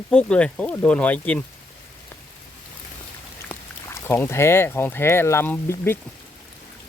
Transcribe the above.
ปุ๊กเลยโอ้โดนหอยกิน ของแท้ของแท้ลำบิ๊กบิ๊ก